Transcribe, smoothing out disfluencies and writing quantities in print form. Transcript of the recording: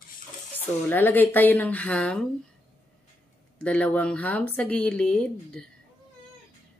So, lalagay tayo ng ham. Dalawang ham sa gilid.